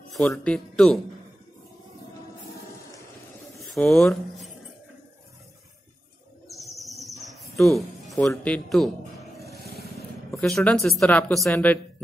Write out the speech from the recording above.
42, 4 2 42। Okay students, इस तरह आपको